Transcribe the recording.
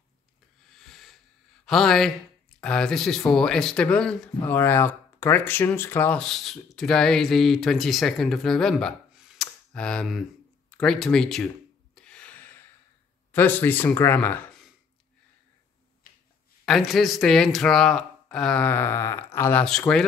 Hi, this is for Esteban, for our corrections class today, the 22nd of November. Great to meet you. Firstly, some grammar. Antes de entrar a la escuela,